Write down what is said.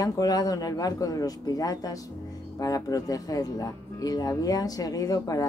Colado en el barco de los piratas para protegerla y la habían seguido para